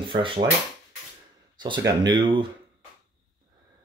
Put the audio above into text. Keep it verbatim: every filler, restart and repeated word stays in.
Fresh light. It's also got new